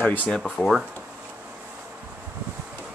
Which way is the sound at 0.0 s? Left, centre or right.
Left.